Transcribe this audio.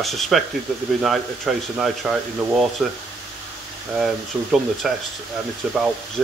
I suspected that there'd be a trace of nitrite in the water, so we've done the test and it's about